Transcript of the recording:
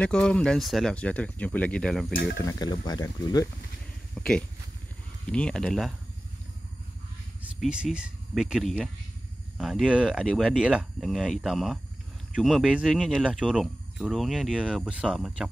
Assalamualaikum dan salam sejahtera. Jumpa lagi dalam video ternakan lebah dan kelulut. Okey, ini adalah spesies bakery eh. Dia adik-beradik lah dengan Itama. Cuma bezanya ialah corong. Corongnya dia besar macam.